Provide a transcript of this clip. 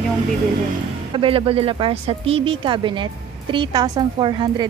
Yung bibilhin. Available nila para sa TV cabinet, 3,400.